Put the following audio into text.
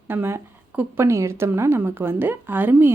நம்ம குக் பண்ணி எடுத்தோம்னா நமக்கு வந்து அருமையான.